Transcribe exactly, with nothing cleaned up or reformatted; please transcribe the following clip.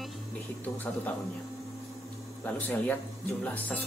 Dihitung satu tahunnya. Lalu saya lihat jumlah.